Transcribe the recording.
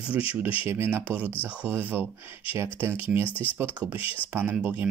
Wrócił do siebie, na powrót zachowywał się jak ten, kim jesteś, spotkałbyś się z Panem Bogiem.